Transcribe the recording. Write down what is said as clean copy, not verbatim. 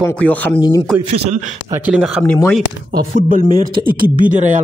Ponk yoo xam ni ñu ngi koy fësal ci li nga xam ni mooy football meilleur ca équipe bii di Real.